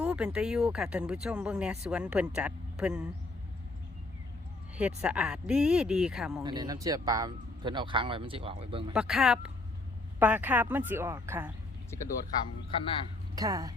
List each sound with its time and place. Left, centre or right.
0.0 s speech: centre
4.8 s speech: centre
6.4 s speech: centre
8.9 s speech: centre
12.7 s speech: centre
13.3 s speech: centre